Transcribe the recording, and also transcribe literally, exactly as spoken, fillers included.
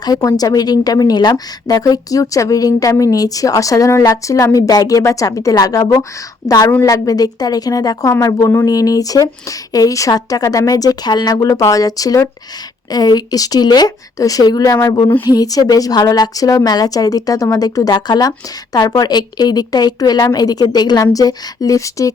দেখাই কোন চাবি রিংটা আমি নিলাম। দেখো, এই কিউট চাবি রিংটা আমি নিয়েছি, অসাধারণ লাগছিল। আমি ব্যাগে বা চাবিতে লাগাবো, দারুণ লাগবে দেখতে। আর এখানে দেখো, আমার বোনও নিয়ে নিয়েছে এই সাত টাকা দামের যে খেলনাগুলো পাওয়া যাচ্ছিলো এই স্টিলের, তো সেইগুলো আমার বোনু নিয়েছে, বেশ ভালো লাগছিলো। মেলার চারিদিকটা তোমাদের একটু দেখালাম। তারপর এই দিকটা একটু এলাম, এদিকে দেখলাম যে লিপস্টিক।